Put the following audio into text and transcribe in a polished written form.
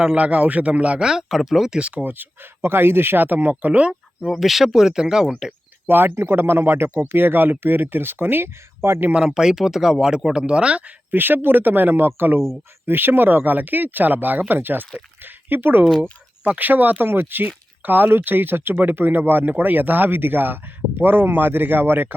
లాగా ఔషధంలాగా కడుపులోకి తీసుకోవచ్చు. ఒక 5% మొక్కలు విషపూరితంగా ఉంటాయి. వాటిని కూడా మనం వాటి యొక్క ఉపయోగాలు పేరు తెలుసుకొని వాటిని మనం పైపోతగా వాడుకోవడం ద్వారా విషపూరితమైన మొక్కలు విషమ రోగాలకి చాలా బాగా పనిచేస్తాయి. ఇప్పుడు పక్షవాతం వచ్చి కాలు చేయి చచ్చుబడిపోయిన వారిని కూడా యథావిధిగా పూర్వం మాదిరిగా వారి యొక్క.